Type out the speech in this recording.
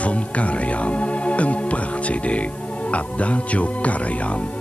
Von Karajan. Een pracht-cd. Adagio Karajan.